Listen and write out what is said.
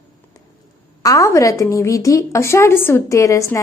આ વ્રતની વિધિ અષાઢ સુદ તેરસના.